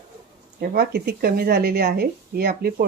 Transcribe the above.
हे बघा किती कमी झालेली आहे ही आपली.